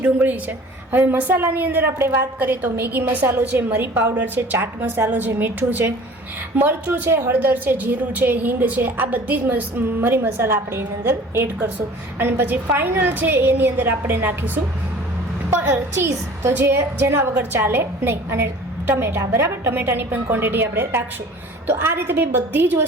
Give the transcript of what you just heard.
ડુંગળી છે. હવે મસાલાની અંદર આપણે વાત કરીએ તો મેગી મસાલો છે, મરી પાવડર છે, ચાટ મસાલો છે, મીઠું છે, મરચું છે, હળદર છે, જીરું છે, હિંગ છે. આ બધી જ મરી મસાલા આપણે એની અંદર એડ કરશું અને પછી ફાઇનલ છે એની અંદર આપણે નાખીશું ચીઝ, તો જેના વગર ચાલે નહીં, અને ટમેટાં, બરાબર? ટમેટાની પણ ક્વોન્ટિટી આપણે રાખશું. તો આ રીતે ભાઈ બધી જ.